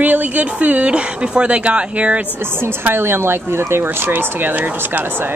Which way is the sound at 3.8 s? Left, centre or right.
Right.